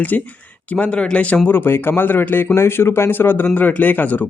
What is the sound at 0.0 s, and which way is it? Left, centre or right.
Speech, left.